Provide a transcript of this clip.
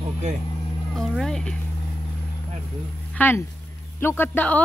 Okay. Alright. That'll do. Han, look at the